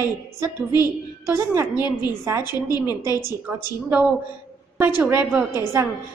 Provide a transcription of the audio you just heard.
Rất thú vị, tôi rất ngạc nhiên vì giá chuyến đi miền Tây chỉ có 9 đô. Michael Rever kể rằng.